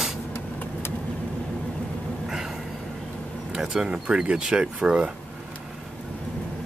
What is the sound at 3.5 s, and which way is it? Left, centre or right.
Speech, centre.